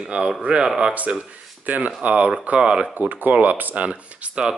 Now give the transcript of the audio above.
Our rear axle, then our car could collapse and start.